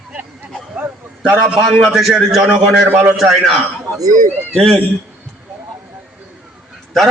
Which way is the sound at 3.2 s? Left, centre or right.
Centre.